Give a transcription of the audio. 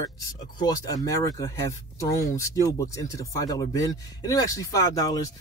Across America have thrown steelbooks into the $5 bin, and they're actually $5.